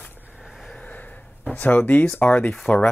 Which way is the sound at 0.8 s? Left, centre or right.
Left.